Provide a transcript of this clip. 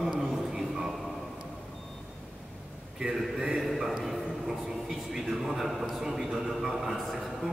On ouvrira. Quel père parmi vous, quand son fils lui demande un poisson, lui donnera un serpent?